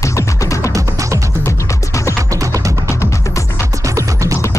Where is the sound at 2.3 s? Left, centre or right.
Right.